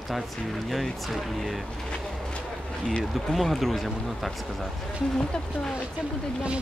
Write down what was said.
Ротації міняються і допомога друзям, можна так сказати. Тобто це буде для